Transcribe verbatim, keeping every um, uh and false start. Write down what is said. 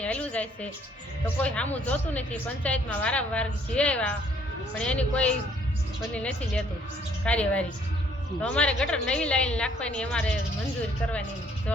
હેલું જાય છે તો કોઈ સામું જોતું નથી. પંચાયતમાં વારંવાર જઈ આવ્યા પણ એની કોઈ પેલી નથી લેતું કાર્યવાહી. તો અમારે ગટર નવી લાઈન નાખવાની અમારે મંજૂરી કરવાની. જો.